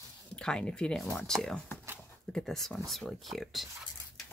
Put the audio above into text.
kind if you didn't want to. Look at this one. It's really cute.